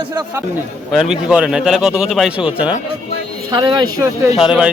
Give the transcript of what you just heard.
এখন বিক্রি করেন নাই, তাহলে কত করছে? 2200 করছে না? 2250। 22.5।